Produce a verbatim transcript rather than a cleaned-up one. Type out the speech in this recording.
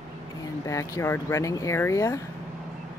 And backyard running area.